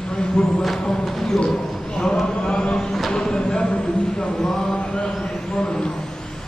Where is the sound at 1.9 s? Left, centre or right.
Left.